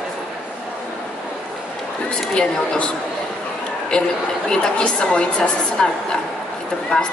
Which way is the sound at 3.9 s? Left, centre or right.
Centre.